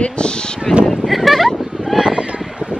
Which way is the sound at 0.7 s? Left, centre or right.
Centre.